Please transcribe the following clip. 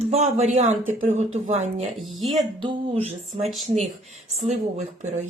Два варіанти приготування є дуже смачних сливових пирогів.